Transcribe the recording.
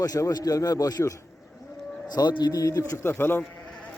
Yavaş yavaş gelmeye başlıyor. Saat 7-7.30'da falan.